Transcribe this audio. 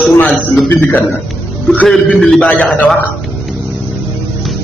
Journaliste nga, bindkat nga, xëyal bind li Bah Diakhaté wax.